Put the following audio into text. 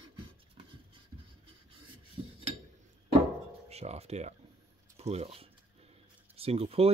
Shaft out, pulley off. Single pulley.